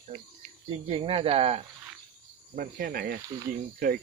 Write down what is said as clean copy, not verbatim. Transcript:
จริงๆน่าจะ มันแค่ไหนอ่ะจริงๆเคย